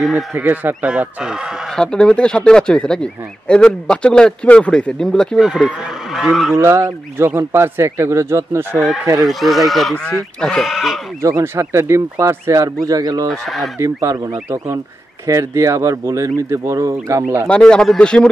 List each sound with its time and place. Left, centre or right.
0.0 s speech: centre
0.4 s speech: right
0.8 s speech: centre
1.8 s speech: centre
5.4 s speech: centre
6.5 s speech: right
8.7 s speech: centre
10.6 s speech: centre
11.4 s speech: right
13.3 s speech: centre
13.7 s speech: right
17.5 s speech: centre